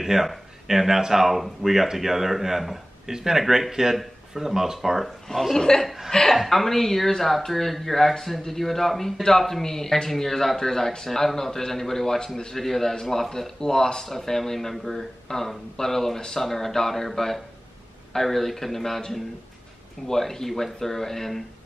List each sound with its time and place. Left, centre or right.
0.0 s speech: centre
5.0 s a woman's voice: centre
5.6 s speech: left
6.0 s a woman's voice: centre